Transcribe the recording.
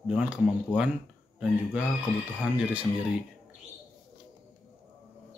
dengan kemampuan dan juga kebutuhan diri sendiri.